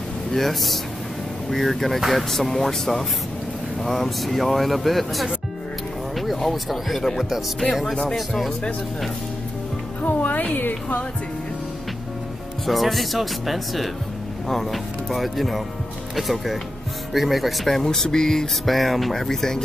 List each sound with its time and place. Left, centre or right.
0.3 s speech: centre
6.1 s a sound: centre
6.5 s speech: centre
7.9 s speech: centre
10.0 s a woman's voice: left
12.6 s speech: centre
17.8 s speech: centre
18.7 s speech: centre
19.2 s speech: centre